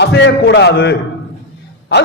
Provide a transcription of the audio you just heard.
அசையக்கூடாது. அது.